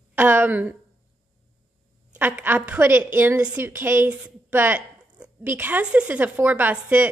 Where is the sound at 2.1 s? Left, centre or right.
Right.